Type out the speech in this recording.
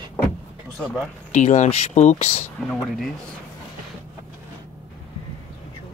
What's up, bro? D-Line Spooks. You know what it is?